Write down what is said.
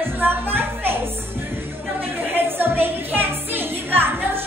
Love my face. Don't make your head so big you can't see. You got no.